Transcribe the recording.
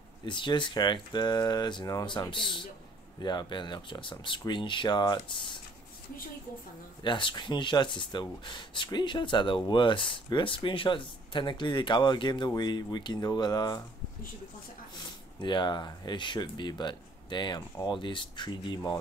It's just characters, some yeah, 俾人掠咗 some screenshots. Screenshot 過分啊！ Yeah, screenshots are the worst because screenshots technically 你搞個 game 都會見到㗎啦。 You should be concept art. Yeah, it should be, but damn, all these 3D models.